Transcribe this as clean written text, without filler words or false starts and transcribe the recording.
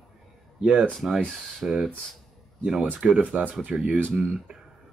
Yeah, it's nice. It's, you know, it's good if that's what you're using.